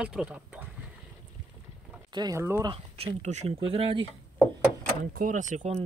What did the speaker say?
Altro tappo. Ok, allora 105 gradi, ancora seconda.